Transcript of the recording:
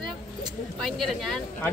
ഭയങ്കര ഞാൻ.